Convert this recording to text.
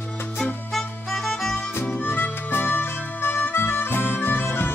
(no speech)